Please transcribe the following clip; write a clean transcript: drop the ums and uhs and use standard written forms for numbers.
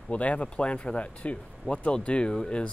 Well, they have a plan for that too. What they'll do is